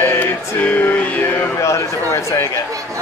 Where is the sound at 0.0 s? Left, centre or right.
Left.